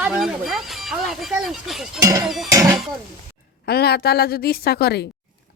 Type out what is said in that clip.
আল্লাহ challenge করছিস, করবি। আল্লাহ তাআলা যদি ইচ্ছা করে।